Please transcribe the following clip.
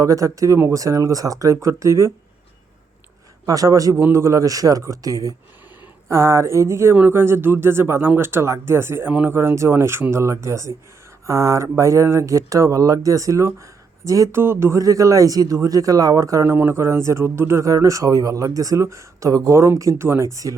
লগে থাকতে হইবে, মগো চ্যানেলকে সাবস্ক্রাইব করতে হইবে, পাশাপাশি বন্ধুগুলোকে শেয়ার করতে হইবে। আর এইদিকে মনে করেন যে দূর দিয়ে যে বাদাম গাছটা লাগতে আছে, মনে করেন যে অনেক সুন্দর লাগতে আছে। আর বাইরের গেটটাও ভালো লাগতে আছিল। যেহেতু দুপুরের কালা আইছি, দুপুরের কালা আওয়ার কারণে মনে করেন যে রোদ্দুরের কারণে সবই ভালো লাগতেছিল, তবে গরম কিন্তু অনেক ছিল।